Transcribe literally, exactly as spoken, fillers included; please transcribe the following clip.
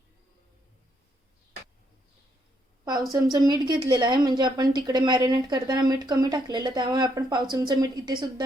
पाव चमचा मीठ घेतलेलं आहे, म्हणजे आपण तिकडे मॅरिनेट करताना मीठ कमी टाकलेलं, त्यामुळे आपण पाव चमचा मीठ इथे सुद्धा.